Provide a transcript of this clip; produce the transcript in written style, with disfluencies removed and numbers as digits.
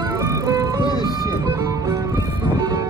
Look at this shit.